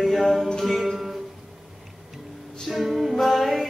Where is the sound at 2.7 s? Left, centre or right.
Centre.